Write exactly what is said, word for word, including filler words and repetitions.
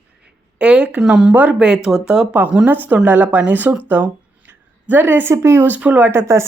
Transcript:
एक नंबर बेत होतं, पाहूनच तोंडाला पाणी सुटतं. जर रेसिपी युजफुल वाटत असेल.